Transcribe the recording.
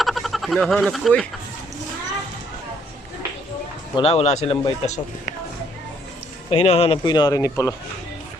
Hinahanap ko eh. Wala silang Vitasoy. Ay, hinahanap ko yung narinig pala.